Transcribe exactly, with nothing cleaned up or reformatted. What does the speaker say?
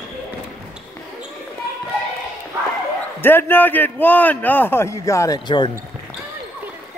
Dead Nugget, one. Oh, you got it, Jordan.